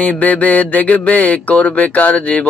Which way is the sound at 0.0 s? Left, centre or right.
Left.